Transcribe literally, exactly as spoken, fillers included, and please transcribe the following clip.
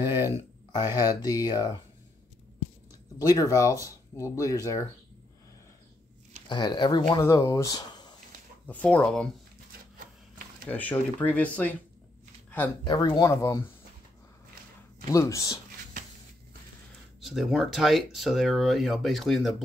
And I had the, uh, the bleeder valves, little bleeders there. I had every one of those, the four of them, like I showed you previously, had every one of them loose. So they weren't tight, so they were, you know, basically in the